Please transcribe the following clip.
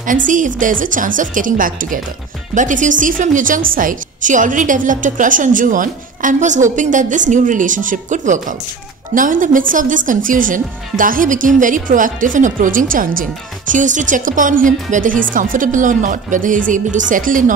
And see if there's a chance of getting back together. But if you see from Yoojung's side, she already developed a crush on Juwon and was hoping that this new relationship could work out. Now in the midst of this confusion, Dahye became very proactive in approaching Changjin. She used to check upon him whether he's comfortable or not, whether he's able to settle in.